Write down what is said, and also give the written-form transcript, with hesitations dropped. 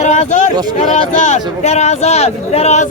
13,000, 13,000, 13,000, 13,000।